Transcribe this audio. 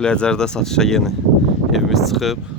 Biləcərdə satışa yeni evimiz çıxıb.